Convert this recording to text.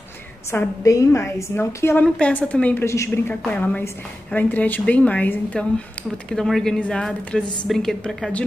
Sabe? Bem mais. Não que ela não peça também pra gente brincar com ela, mas ela entrete bem mais. Então, eu vou ter que dar uma organizada e trazer esses brinquedos pra cá de